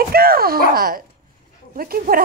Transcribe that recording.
I got. Look at what